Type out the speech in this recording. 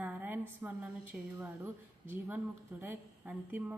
నారాయణ స్మరణను చేయువాడు జీవన్ముక్తుడై అంతిమ.